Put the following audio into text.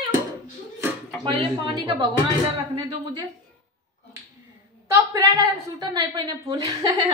पहले पानी का भगोना इधर रखने दो मुझे। तो फ्रेंड स्वेटर नहीं पहने फूल।